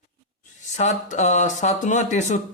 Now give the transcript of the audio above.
7 7 9 63।